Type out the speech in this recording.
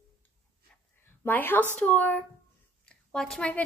My house tour. Watch my video.